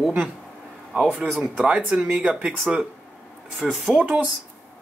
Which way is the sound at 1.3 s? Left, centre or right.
Centre.